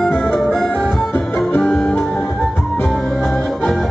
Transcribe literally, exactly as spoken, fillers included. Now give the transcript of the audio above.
(no speech)